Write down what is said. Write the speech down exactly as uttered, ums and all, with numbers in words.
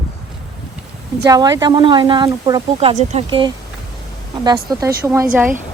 যাওয়াই তেমন হয় না, নুপুর আপু কাজে থাকে, ব্যস্ততায় সময় যায়।